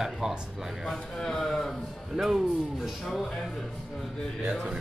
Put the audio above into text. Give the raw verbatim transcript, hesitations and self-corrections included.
Parts of Lego. But um, Hello. The show ended. Uh, the, Yeah, sorry.